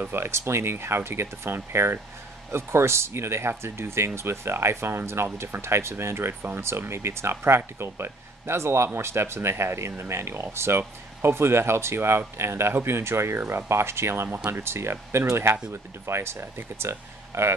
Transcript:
Of explaining how to get the phone paired. Of course, you know, they have to do things with the iPhones and all the different types of Android phones, so maybe it's not practical, but that was a lot more steps than they had in the manual. So hopefully that helps you out, and I hope you enjoy your Bosch GLM 100C. I've been really happy with the device. I think it's a